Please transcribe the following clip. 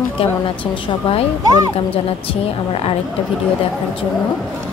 কেমন আছেন সবাই? Welcome জানাচ্ছি আমার আরেকটা ভিডিও দেখার জন্য।